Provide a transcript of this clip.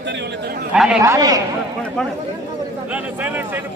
కానీ కానీ.